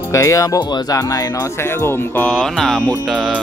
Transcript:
Cái bộ dàn này nó sẽ gồm có là một